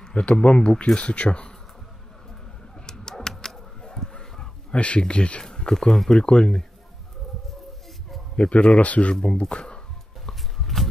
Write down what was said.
Это бамбук, если чё. Офигеть, какой он прикольный. Я первый раз вижу бамбук.